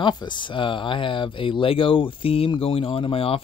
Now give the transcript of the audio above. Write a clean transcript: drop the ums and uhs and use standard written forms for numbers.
Office. I have a Lego theme going on in my office.